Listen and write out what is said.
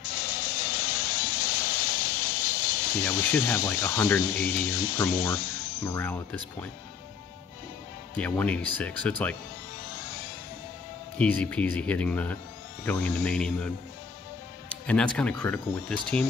So yeah, we should have like 180 or more morale at this point. Yeah, 186. So it's like easy peasy hitting the going into mania mode. And that's kind of critical with this team.